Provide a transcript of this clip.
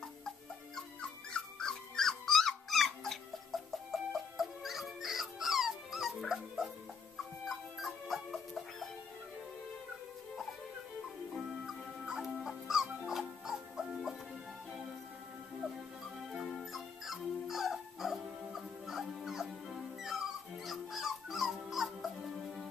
(no speech)